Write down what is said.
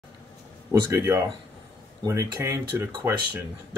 What's good, y'all? When it came to the question